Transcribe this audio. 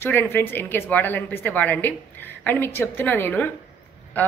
చూడండి friends, in case వాడాలనిపిస్తే వాడండి. And మీకు చెప్తున్నా నేను,